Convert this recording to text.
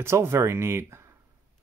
It's all very neat.